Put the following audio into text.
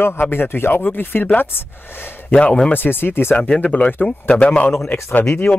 Habe ich natürlich auch wirklich viel Platz. Ja, und wenn man es hier sieht, diese Ambientebeleuchtung, da werden wir auch noch ein extra Video